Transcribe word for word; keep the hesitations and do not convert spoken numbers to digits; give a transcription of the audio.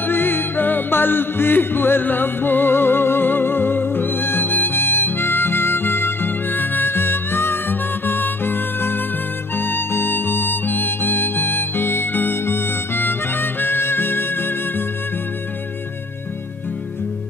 vida, maldigo el amor.